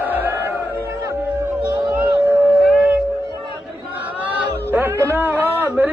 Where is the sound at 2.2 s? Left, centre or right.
Right.